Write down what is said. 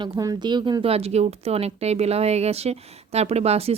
ঘুম থেকেও কিন্তু আজকে উঠতে অনেকটাই বেলা হয়ে গেছে। তারপরে বাসি।